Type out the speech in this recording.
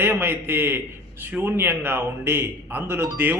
అయితే శూన్యంగా ఉండి అందులో దేవుడు.